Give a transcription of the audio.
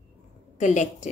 Collected.